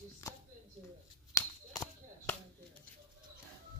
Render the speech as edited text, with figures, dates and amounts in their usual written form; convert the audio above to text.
You step into it. Step and catch right there.